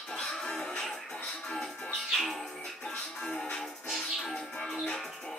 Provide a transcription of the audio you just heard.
Bosku, bosku, bosku, bosku, bosku, malu.